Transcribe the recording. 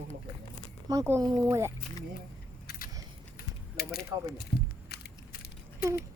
มันกลัวงูแหละ ไม่มีนะ เราไม่ได้เข้าไปเนี่ย